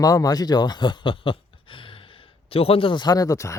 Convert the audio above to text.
마음 아시죠? 저 혼자서 산에도 잘.